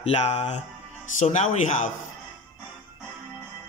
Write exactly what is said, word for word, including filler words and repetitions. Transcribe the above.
La. So now we have.